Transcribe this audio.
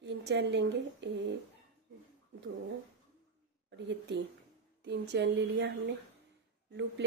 3 चैन लेंगे, 1 2 और ये 3, 3 चैन ले लिया हमने। लूप।